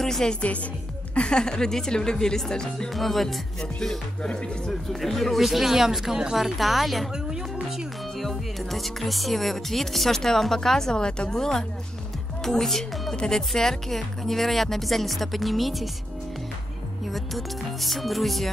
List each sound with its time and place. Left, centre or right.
0.0 s speech: centre
2.9 s speech: centre
4.2 s speech: left
5.0 s speech: centre
7.2 s speech: centre
8.2 s speech: centre
13.1 s speech: centre
17.1 s speech: centre